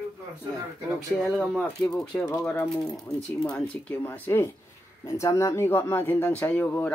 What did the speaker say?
Pokse elga mu akki pokse phagara mu hunchi mu hanchikke mu ase. Menchamnapmi gopma thindang sayobo.